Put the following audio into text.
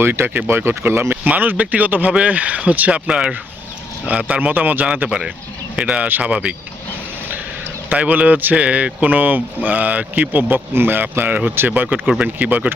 বইটাকে বয়কট করলাম। মানুষ ব্যক্তিগতভাবে হচ্ছে আপনার তার মতামত জানাতে পারে, এটা স্বাভাবিক। তাই বলে হচ্ছে কোনো কি আপনার হচ্ছে বয়কট করবেন, কি বয়কট।